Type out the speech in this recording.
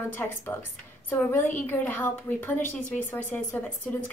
Own textbooks. So we're really eager to help replenish these resources so that students